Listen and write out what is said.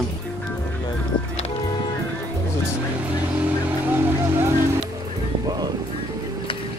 Wow.